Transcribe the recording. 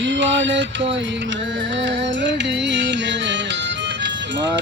દીવાને તોય મેલડીને.